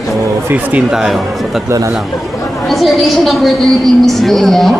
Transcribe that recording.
So, 15 tayo. So, tatlo na lang. Reservation number 13, Miss Bea.